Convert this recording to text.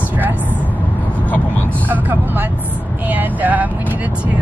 Stress. Of a couple months. Of a couple months, and we needed to.